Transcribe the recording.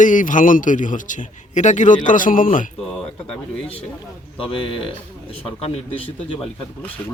এই ভাঙন তৈরি হচ্ছে, এটা কি রোধ করা সম্ভব নয়? তো একটা দাবি রয়েছে, তবে সরকার নির্দেশিত যে বালিখাতগুলো সেগুলো।